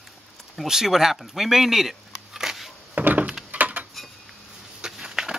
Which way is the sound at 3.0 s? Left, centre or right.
Right.